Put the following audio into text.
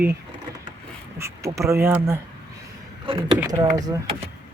Już poprawiane 500 razy.